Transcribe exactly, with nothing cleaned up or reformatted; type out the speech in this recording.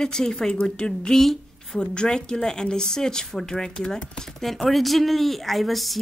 Let's say if I go to D for Dracula and I search for Dracula, then originally I was